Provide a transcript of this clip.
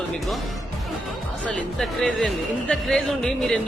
మీకు అసలు ఇంత క్రేజ్ ఏంది? ఇంత క్రేజ్ ఉండి మీరు ఎందుకు?